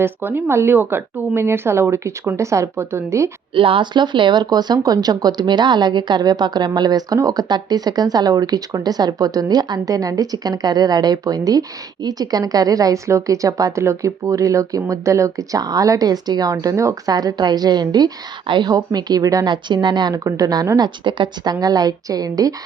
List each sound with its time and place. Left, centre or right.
0.0 s speech: right
3.9 s a woman's voice: right
17.1 s a woman's voice: right
19.5 s speech: right
20.2 s a woman's voice: right
20.7 s a woman's voice: right